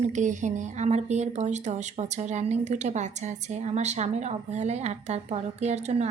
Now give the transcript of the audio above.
গৃহিণী। আমার বিয়ের বয়স 10 বছর, রানিং দুইটা বাচ্চা আছে। আমার স্বামীর অবহেলায় আর তার পরকীয়ার জন্য।